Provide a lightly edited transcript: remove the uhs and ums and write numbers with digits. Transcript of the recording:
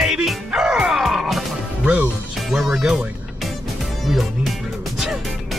Baby! Ah! Roads, where we're going. We don't need roads.